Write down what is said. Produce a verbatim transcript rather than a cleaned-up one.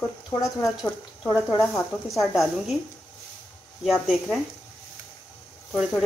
थोड़ा थोड़ा थोड़ा थोड़ा हाथों के साथ डालूंगी। ये आप देख रहे हैं, थोड़े थोड़े।